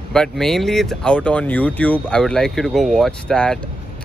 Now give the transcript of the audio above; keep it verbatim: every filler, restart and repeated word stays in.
But mainly it's out on YouTube. I would like you to go watch that.